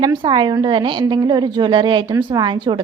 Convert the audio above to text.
Items ആയതുകൊണ്ട് തന്നെ എന്തെങ്കിലും ഒരു ജ്വല്ലറി ഐറ്റംസ് വാങ്ങിച്ചു.